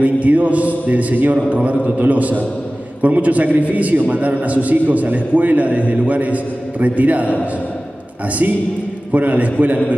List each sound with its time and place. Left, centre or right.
0.0 s a man's voice: right
9.1 s a man's voice: right